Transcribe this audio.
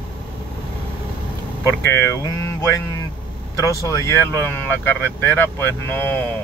Porque un buen trozo de hielo en la carretera pues no.